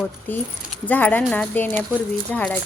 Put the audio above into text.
ती झाडांना देण्यापूर्वी झाडाची.